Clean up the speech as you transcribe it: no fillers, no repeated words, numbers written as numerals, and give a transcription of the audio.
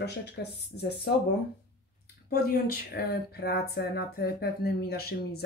Troszeczkę ze sobą podjąć pracę nad pewnymi naszymi